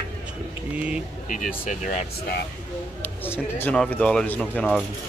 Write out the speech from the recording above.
Aqui. He just said they're out of stock. 119 dólares e 99.